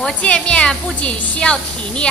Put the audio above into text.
和界面不仅需要体力。